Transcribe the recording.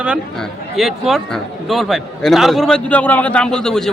7 84 55। এই নাম্বারে- তারপর ভাই দুটা করে আমাকে দাম বলতে বলছে।